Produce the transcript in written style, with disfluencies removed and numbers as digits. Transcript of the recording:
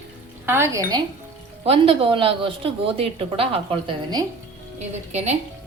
ಹಾಗೆಯೇ ಒಂದು ಬೌಲಾಗುವಷ್ಟು ಗೋಧಿ ಹಿಟ್ಟು ಕೂಡ ಹಾಕ್ಕೊಳ್ತಾ ಇದ್ದೀನಿ. ಇದಕ್ಕೇ.